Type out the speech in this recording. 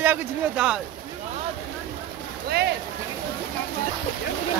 ཡག་གི་ཅི་ནི་ད།